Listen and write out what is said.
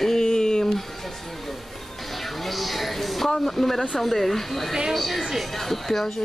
E qual a numeração dele? Do P ao GG. Do P ao GG.